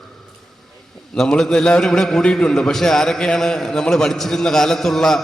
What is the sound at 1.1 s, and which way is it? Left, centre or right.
A man's voice, centre.